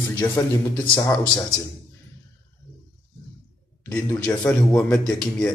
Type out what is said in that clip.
في الجفال لمدة ساعة أو ساعتين، لأنه الجفال هو مادة كيميائية.